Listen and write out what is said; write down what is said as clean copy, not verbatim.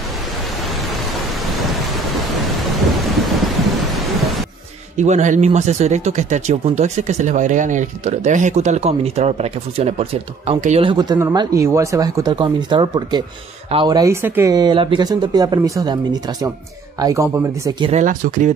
Y bueno, es el mismo acceso directo que este archivo .exe que se les va a agregar en el escritorio. Debes ejecutarlo como administrador para que funcione, por cierto. Aunque yo lo ejecuté normal, igual se va a ejecutar como administrador porque ahora hice que la aplicación te pida permisos de administración. Ahí como pueden ver dice Xrela, suscríbete.